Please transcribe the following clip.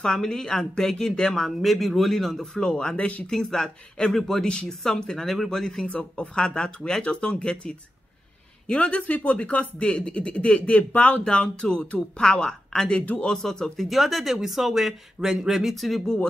Family and begging them and maybe rolling on the floor. And then she thinks that everybody, she's something, and everybody thinks of her that way. I just don't get it. You know, these people, because they bow down to power and they do all sorts of things. The other day we saw where Remi Tinubu.